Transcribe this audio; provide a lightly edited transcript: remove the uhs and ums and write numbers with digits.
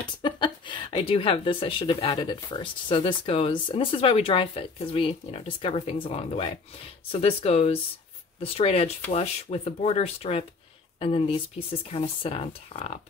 that. I do have this, I should have added it first. So this goes, and this is why we dry fit, because we, you know, discover things along the way. So this goes the straight edge flush with the border strip, and then these pieces kind of sit on top.